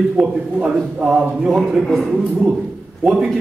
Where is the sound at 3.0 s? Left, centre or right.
Centre.